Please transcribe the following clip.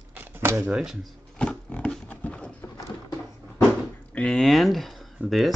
Congratulations. And this.